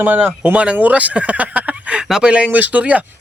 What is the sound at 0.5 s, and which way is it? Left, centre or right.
Speech, right.